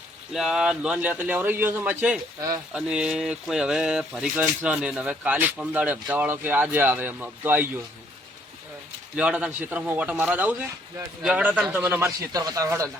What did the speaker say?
એટલે આ લોન લેતા લેવા રહી ગયો છે માછે. અને કોઈ હવે ફરી ગયો છે ને હવે કાલે પમદાડે હપ્તા વાળો કે આજે આવે એમ હપ્તો આવી ગયો છે. લે હડો, તને ક્ષેત્રમાં ઓટો મારવા જવું છે? લે હડો, તને તમને મારા ક્ષેત્ર બતાવો, હડો.